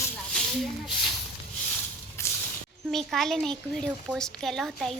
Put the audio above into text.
मी काल ना एक व्हिडिओ पोस्ट केला होता.